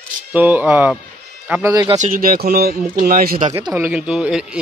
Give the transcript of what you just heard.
তো আপনাদের কাছে যদি এখনও মুকুল না এসে থাকে তাহলে কিন্তু